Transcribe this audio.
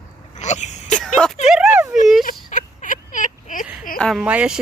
Co ty robisz? A Maja się